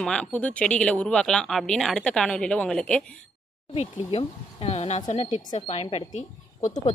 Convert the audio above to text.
புது செடிகளை உருவாக்கலாம் அப்படின்னு அடுத்த காணொலியில் உங்களுக்கு வீட்லேயும் நான் சொன்ன டிப்ஸை பயன்படுத்தி கொத்து.